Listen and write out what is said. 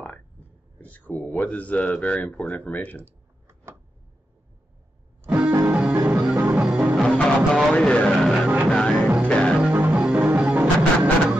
Which is cool. What is very important information? Oh yeah, Nyan Cat.